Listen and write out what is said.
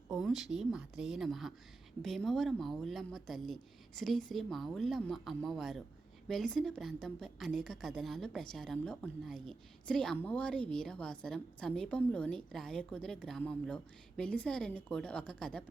ఓం శ్రీ మాత్రేయ నమః. భీమవరం మావుళ్ళమ్మ తల్లి శ్రీ శ్రీ మావుళ్ళమ్మ అమ్మవారు వెలిసిన ప్రాంతంపై అనేక కథనాలు ప్రచారంలో ఉన్నాయి. శ్రీ అమ్మవారి వీరవాసరం సమీపంలోని రాయకుదురు గ్రామంలో వెలిసారని కూడా ఒక కథ.